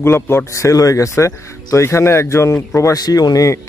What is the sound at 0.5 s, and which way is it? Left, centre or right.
Speech, left.